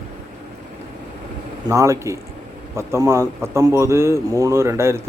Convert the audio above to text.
நாளைக்கு 19/3/2000.